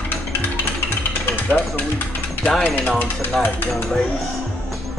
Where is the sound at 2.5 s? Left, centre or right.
Centre.